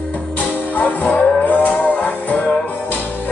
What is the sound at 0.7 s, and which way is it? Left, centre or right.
Music, left.